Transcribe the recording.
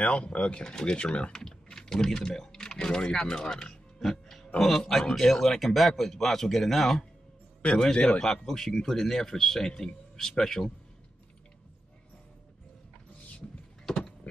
Mail? Okay, we'll get your mail. We're gonna get the mail. We're going to get the mail right now. Well, I can get it when I come back, but the boss will get it now. Joanne's got a Yeah, it's daily. pocketbook. She can put it in there for anything special.